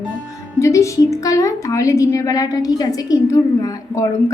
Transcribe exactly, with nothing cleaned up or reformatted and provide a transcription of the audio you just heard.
যদি শীতকাল হয় তাহলে দিনের বেলাটা ঠিক আছে, কিন্তু গরমকাল।